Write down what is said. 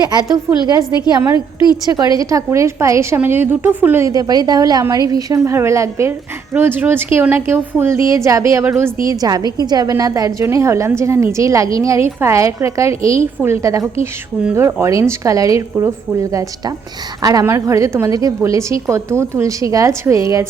এত ফুল গাছ দেখি আমার একটু ইচ্ছে করে যে ঠাকুরের পায়ের সামনে যদি দুটো ফুলও দিতে পারি তাহলে আমারই ভীষণ ভালো লাগবে। রোজ রোজ কেউ না কেউ ফুল দিয়ে যাবে, আবার রোজ দিয়ে যাবে কি যাবে না, তার জন্যই ভাবলাম যে না নিজেই লাগিয়ে নিই। আর এই ফায়ার ক্র্যাকার এই ফুলটা দেখো কি সুন্দর অরেঞ্জ কালারের পুরো ফুল গাছটা। আর আমার ঘরে তো তোমাদেরকে বলেছি কত তুলসী গাছ হয়ে গেছে।